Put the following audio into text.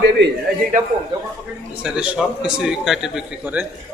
সাইডে সব কিছুই কাটে বিক্রি করে।